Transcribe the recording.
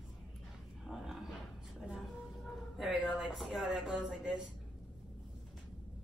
Hold on, slow down. There we go. Like, see how that goes like this?